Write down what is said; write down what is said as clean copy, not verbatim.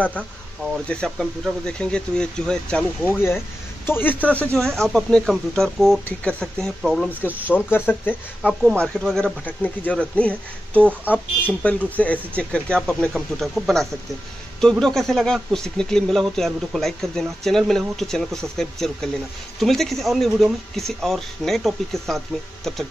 था। और जैसे आप कंप्यूटर को देखेंगे तो ये जो है चालू हो गया है। तो इस तरह से जो है आप अपने कंप्यूटर को ठीक कर सकते हैं, प्रॉब्लम्स के सॉल्व कर सकते हैं। आपको मार्केट वगैरह भटकने की ज़रूरत नहीं है। तो आप सिंपल रूप से ऐसे चेक करके आप अपने कंप्यूटर को बना सकते हैं। तो वीडियो कैसे लगा, कुछ सीखने के लिए मिला हो तो यार वीडियो को लाइक कर देना, चैनल में नहीं हो तो चैनल को सब्सक्राइब जरूर कर लेना। तो मिलते हैं किसी और नए वीडियो में किसी और नए टॉपिक के साथ में, तब तक।